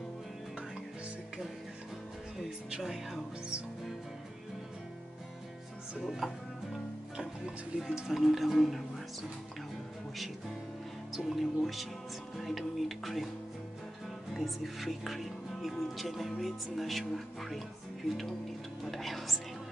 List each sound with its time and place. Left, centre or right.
2.7 s speech: centre
6.0 s speech: centre
7.7 s speech: right
8.1 s speech: centre
11.2 s speech: centre
14.3 s speech: centre
18.9 s speech: centre